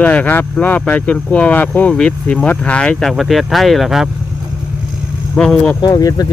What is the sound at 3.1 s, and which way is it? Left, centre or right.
Speech, centre.